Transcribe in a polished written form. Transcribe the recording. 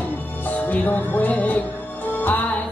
Sweet old way. I.